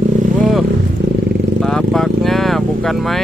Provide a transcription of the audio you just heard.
Wow, tapaknya bukan main.